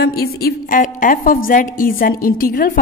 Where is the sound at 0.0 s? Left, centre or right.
Left.